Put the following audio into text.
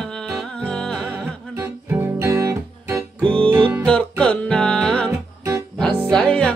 Ku terkenang masa yang